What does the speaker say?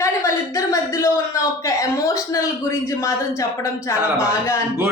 కానీ వాళ్ళిద్దరి మధ్యలో ఉన్న ఒక ఎమోషనల్ గురించి మాత్రం చెప్పడం చాలా బాగా.